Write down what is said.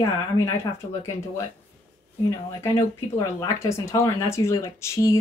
Yeah, I mean, I'd have to look into what, you know, like I know people are lactose intolerant, and that's usually like cheese.